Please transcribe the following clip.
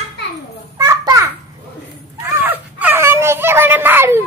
ବାପା।